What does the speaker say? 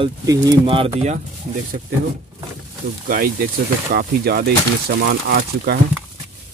ही मार दिया, देख सकते हो। तो गाइस देख सकते हो काफ़ी ज़्यादा इसमें सामान आ चुका है।